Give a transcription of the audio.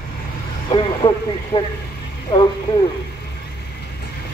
2:56.02.